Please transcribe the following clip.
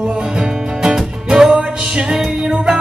Your chain around.